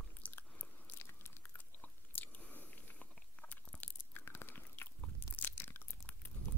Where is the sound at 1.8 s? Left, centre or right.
Left.